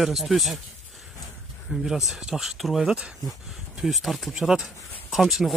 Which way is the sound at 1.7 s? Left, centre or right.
Centre.